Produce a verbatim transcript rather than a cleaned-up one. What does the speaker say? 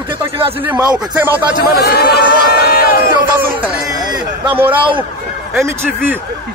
Que Traquinas de limão. Sem maldade, mano, esse tá ligado que eu faço no free. Na moral, M T V.